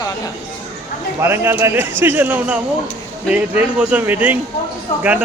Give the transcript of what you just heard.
Warangal railway స్టేషన్లో ఉన్నాము. Train కోసం వెయిటింగ్. గంట.